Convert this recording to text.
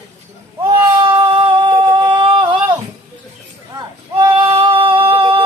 Oh! Oh!